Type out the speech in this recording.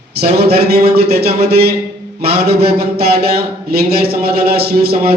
सर्वधर्मीय म्हणजे त्याच्यामध्ये महानुभाव पंथ आल्या, लिंगायत समाजाला, शिव समाज.